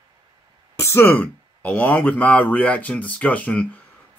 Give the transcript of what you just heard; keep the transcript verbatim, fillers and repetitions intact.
Soon, along with my reaction discussion.